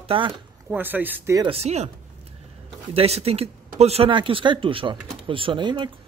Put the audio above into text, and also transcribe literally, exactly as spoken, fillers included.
Tá com essa esteira assim, ó. E daí você tem que posicionar aqui os cartuchos, ó. Posiciona aí, Michael.